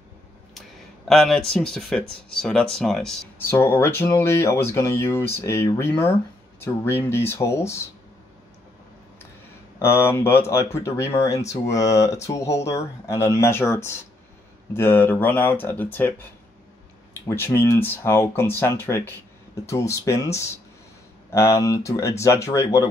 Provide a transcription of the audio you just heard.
And it seems to fit, so that's nice. So originally I was gonna use a reamer to ream these holes. But I put the reamer into a tool holder and then measured the runout at the tip, which means how concentric the tool spins. And to exaggerate what it